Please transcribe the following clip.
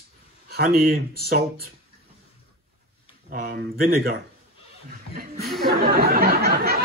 Honey, salt, vinegar.